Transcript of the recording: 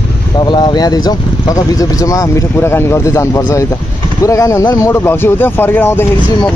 तपाईँलाई अब यहाँदेखि जाउँ, टक्क बिचो बिचोमा मिठो कुराकानी गर्दै जानुपर्छ है त। कुराकानी भन्दा पनि मोटो भ्लग चाहिँ हुँदैन, फर्केर आउँदाखेरि चाहिँ म।